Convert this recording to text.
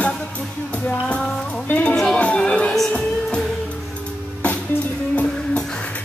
Got to put you down. It's all girls.